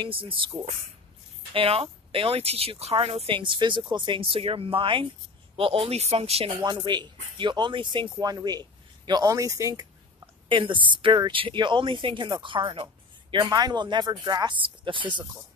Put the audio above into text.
In school. You know, they only teach you carnal things, physical things, so your mind will only function one way. You'll only think one way. You'll only think in the spiritual. You'll only think in the carnal. Your mind will never grasp the physical.